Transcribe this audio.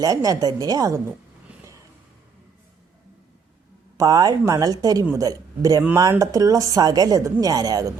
ഞാൻ തന്നെയാകുന്നു. പാഴ്മണൽത്തരി മുതൽ ബ്രഹ്മാണ്ടത്തിലുള്ള സകലതും ഞാനാകുന്നു.